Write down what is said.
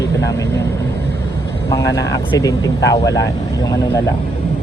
Dito namin yung mga na-aksidenteng tao, wala na. Yung ano na lang.